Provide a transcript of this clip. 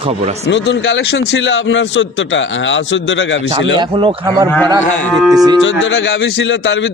খবর আছে? নতুন কালেকশন ছিল আপনার 14টা, 14টা গাভি ছিল। আমি এখনো খামার ভরা গাভী দেখতেছি। 14টা গাভি ছিল, তার।